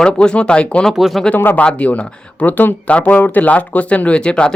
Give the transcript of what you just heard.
বড় প্রশ্ন, তাই কোনো প্রশ্নকে তোমরা বাদ দিও না। প্রথম, তার পরবর্তী লাস্ট কোশ্চেন রয়েছে।